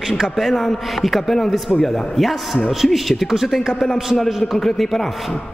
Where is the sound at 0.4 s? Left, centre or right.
Centre.